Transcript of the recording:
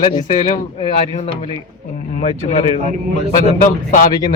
ജിസേലും ആര്യനും തമ്മിൽ ബന്ധം സ്ഥാപിക്കുന്ന.